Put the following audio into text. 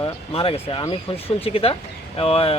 মারা গেছে। আমি শুনছি কিতা।